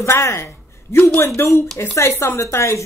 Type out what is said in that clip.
Divine, you wouldn't do and say some of the things.